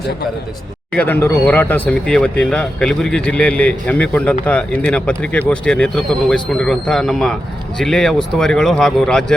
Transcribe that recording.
ಕಾರ್ಯಾಧ್ಯಕ್ಷ. ದಂಡೂರು ಹೋರಾಟ ಸಮಿತಿಯ ವತಿಯಿಂದ ಕಲಬುರಗಿ ಜಿಲ್ಲೆಯಲ್ಲಿ ಹಮ್ಮಿಕೊಂಡಂಥ ಇಂದಿನ ಪತ್ರಿಕೆಗೋಷ್ಠಿಯ ನೇತೃತ್ವವನ್ನು ವಹಿಸಿಕೊಂಡಿರುವಂಥ ನಮ್ಮ ಜಿಲ್ಲೆಯ ಉಸ್ತುವಾರಿಗಳು ಹಾಗೂ ರಾಜ್ಯ.